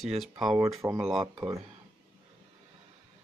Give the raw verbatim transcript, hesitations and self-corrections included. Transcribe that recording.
Is powered from a LiPo.